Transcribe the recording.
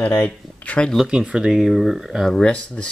That I tried looking for the rest of the